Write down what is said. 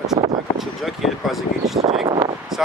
Açılacak, açılacak, yelpaze genişleyecek.